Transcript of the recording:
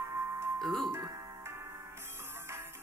Ooh.